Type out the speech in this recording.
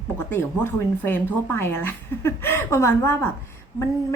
ปกติของพวก twin flame ทั่วไปอะไร ประมาณว่าแบบมัน